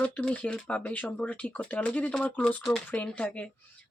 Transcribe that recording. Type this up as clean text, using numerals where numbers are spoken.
তুমি হেল্প পাবে এই সম্পর্কটা ঠিক করতে গেলে, যদি তোমার close close friend থাকে।